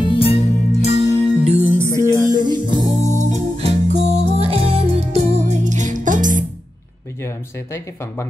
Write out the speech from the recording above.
Đường xưa lối cũ có em tôi tóc. Bây giờ em sẽ tới cái phần băng.